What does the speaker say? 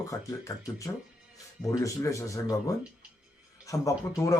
같겠죠? 모르겠습니다. 제 생각은. 한 바퀴 돌아.